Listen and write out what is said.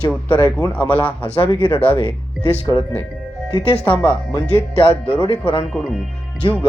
उत्तर ऐकून आम्हाला हसावे की रडावे तेच कळत नाही. तिथेच थांबा म्हणजे त्या दरोडेखोरांकडून जीव.